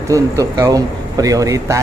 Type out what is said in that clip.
Itu untuk kaum prioritas.